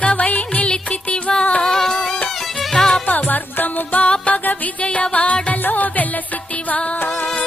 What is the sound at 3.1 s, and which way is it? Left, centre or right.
Music, left.